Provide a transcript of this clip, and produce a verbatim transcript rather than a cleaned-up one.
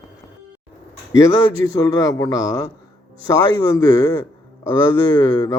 எதை வச்சு சொல்கிறேன் அப்படின்னா, சாய் வந்து அதாவது.